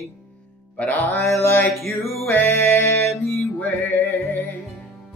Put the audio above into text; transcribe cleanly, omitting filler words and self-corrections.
But I like you anyway.